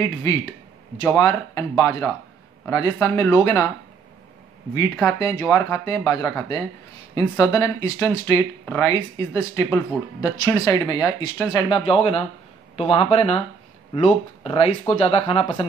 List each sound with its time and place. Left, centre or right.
0.0 s speech: centre
4.7 s speech: centre